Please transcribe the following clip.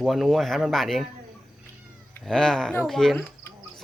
ถั่วนัวอาหารบ้านๆเอง โอเคนะ